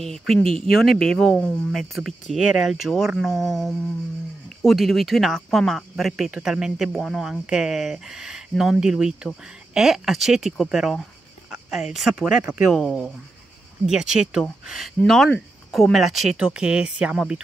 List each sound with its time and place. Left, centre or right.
0.0 s speech: centre
12.3 s speech: centre
12.6 s speech: centre
13.8 s speech: centre
15.0 s speech: centre
16.3 s speech: centre